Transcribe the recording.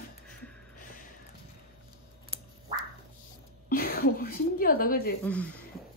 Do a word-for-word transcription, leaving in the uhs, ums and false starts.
오, 신기하다, 그지?